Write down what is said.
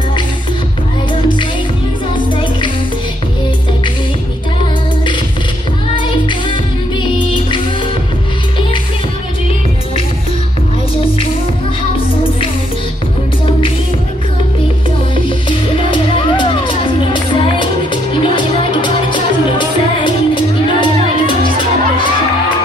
I don't take things as they come if they bring me down. Life can be cruel if you're a dreamer. I just wanna have some fun. Don't tell me what can't be done. You know you like it, but it drives you insane. You know you like it, but it drives you insane. You know you like it, but just can't be ashamed.